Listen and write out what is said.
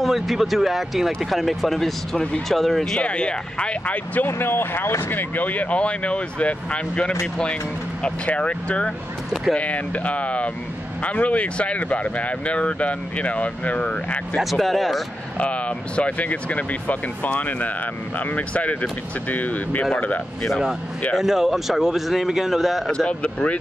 When people do acting, like they kind of make fun of each other and stuff. Yeah. I don't know how it's going to go yet. All I know is that I'm going to be playing a character, and I'm really excited about it, man. I've never done, you know, I've never acted That's before. Badass. So I think it's going to be fucking fun, and I'm excited to be a part of that. You know? Right on. Yeah. And no, I'm sorry. What was the name again of that? It's called The Bridge.